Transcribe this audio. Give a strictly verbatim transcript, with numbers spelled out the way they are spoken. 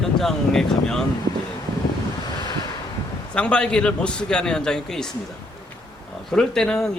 현장에 가면 이제 쌍발기를 못 쓰게 하는 현장이 꽤 있습니다. 어, 그럴 때는.